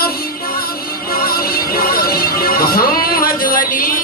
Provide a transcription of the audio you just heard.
Muhammad Ali.